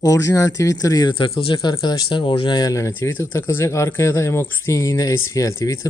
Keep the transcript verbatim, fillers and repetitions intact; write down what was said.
Orijinal tweeter yeri takılacak arkadaşlar. Orijinal yerlerine tweeter takılacak. Arkaya da M-Acoustic'in yine S P L tweeter.